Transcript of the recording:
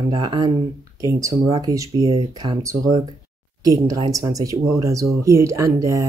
Da an, ging zum Rockies-Spiel, kam zurück, gegen 23 Uhr oder so, hielt an der